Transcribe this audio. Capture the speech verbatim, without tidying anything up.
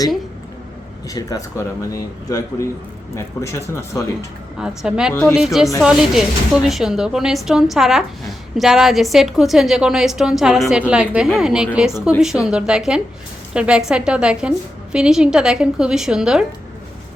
ইসের কাজ করা, মানে জয়পুরি ম্যাট পলিশ আছে না, সলিড। আচ্ছা, ম্যাট পলির যে সলিডের খুবই সুন্দর, কোনো স্টোন ছাড়া। যারা যে সেট খুঁজছেন যে কোনো স্টোন ছাড়া সেট লাগবে, হ্যাঁ, নেকলেস খুবই সুন্দর দেখেন। এটার ব্যাক সাইডটাও দেখেন, ফিনিশিংটা দেখেন খুবই সুন্দর।